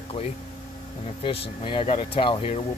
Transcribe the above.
Quickly and efficiently. I got a towel here. We'll